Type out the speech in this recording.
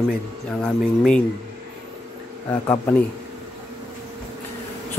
Ang aming main company.